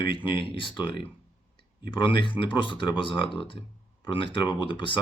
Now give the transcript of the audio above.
Новітньої історії. І про них не просто треба згадувати, про них треба буде писати.